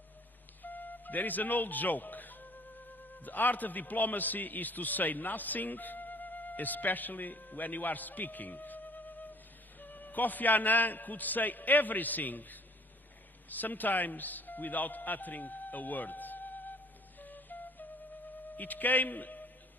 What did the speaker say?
There is an old joke. The art of diplomacy is to say nothing, especially when you are speaking. Kofi Annan could say everything, sometimes without uttering a word. It came